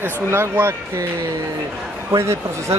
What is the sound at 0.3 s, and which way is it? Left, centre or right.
Speech, right.